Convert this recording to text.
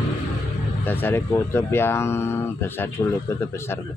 Kita cari kutub yang besar dulu, kutub besar.